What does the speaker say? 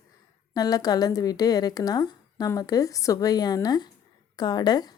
நல்லா கலந்து விட்டு இறக்குனா நமக்கு சுவையான காடை.